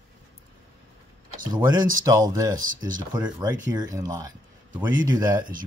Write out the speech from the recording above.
So the way to install this is to put it right here in line. The way you do that is you